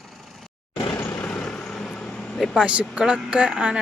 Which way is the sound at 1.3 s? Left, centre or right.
Centre.